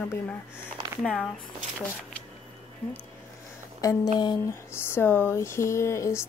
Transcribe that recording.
Be my mouth. And then, so here is